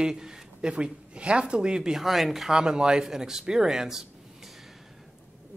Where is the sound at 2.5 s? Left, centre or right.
Centre.